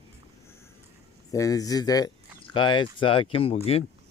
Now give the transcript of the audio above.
Denizi de gayet sakin bugün.